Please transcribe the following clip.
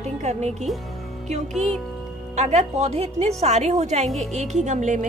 करने की, क्योंकि अगर पौधे इतने सारे हो जाएंगे एक ही गमले में।